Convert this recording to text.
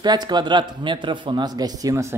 5 квадратных метров у нас гостиная.